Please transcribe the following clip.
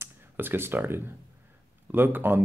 Let's get started. Look on